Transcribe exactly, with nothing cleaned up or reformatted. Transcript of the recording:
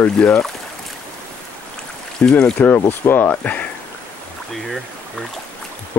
Yeah. He's in a terrible spot. See here? Here.